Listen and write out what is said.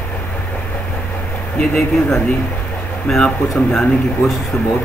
ये देखें सर जी, मैं आपको समझाने की कोशिश तो बहुत।